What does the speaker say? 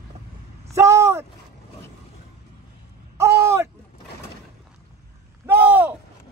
7, 8, 9।